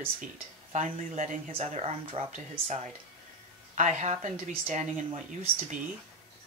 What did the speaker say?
His feet, finally letting his other arm drop to his side. I happen to be standing in what used to be.